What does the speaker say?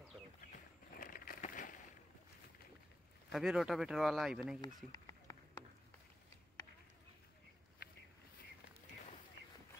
अभी रोटावेटर वाला आई बनेगी इसी।